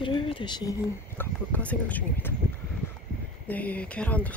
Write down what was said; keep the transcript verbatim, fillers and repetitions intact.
를 대신 가볼까 생각 중입니다. 내일 계란도.